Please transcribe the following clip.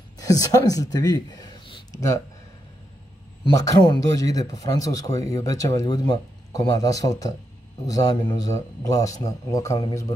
Zamislite vi da Macron dođe, ide po Francuskoj i obećava ljudima komad asfalta u zamjenu za glas na lokalnim izborima.